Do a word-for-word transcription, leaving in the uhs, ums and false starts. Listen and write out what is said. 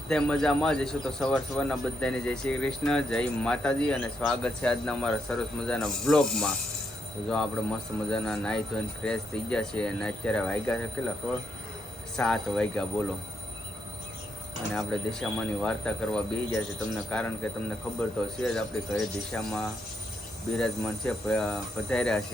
તે મજામાં જઈશું. તો સવાર સવારના બધાને જય શ્રી કૃષ્ણ, જય માતાજી અને સ્વાગત છે આજના અમારા સરસ મજાના વ્લોગમાં. તો જો આપણે મસ્ત મજાના નાહી ધોઈને ફ્રેશ થઈ ગયા છે અને અત્યારે વાગ્યા છે કેટલા ખબર? સાત વાગ્યા બોલો. અને આપણે દશામાની વાર્તા કરવા બેસી ગયા છે તમને, કારણ કે તમને ખબર તો છે જ, આપણી ઘરે દશામાં બિરાજમાન છે, પ- પધાર્યા છે.